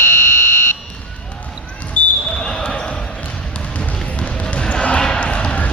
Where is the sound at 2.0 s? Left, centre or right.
Left.